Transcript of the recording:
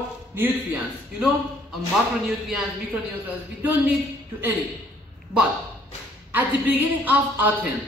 Nutrients, you know, macronutrients, micronutrients, we don't need to any. But at the beginning of autumn,